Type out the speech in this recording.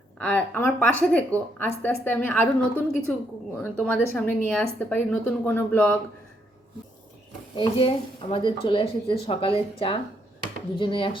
আর আমার পাশে থেকো, আস্তে আস্তে আমি আরও নতুন কিছু তোমাদের সামনে নিয়ে আসতে পারি, নতুন কোনো ব্লগ। এই যে আমাদের চলে এসেছে সকালের চা, দুজনে।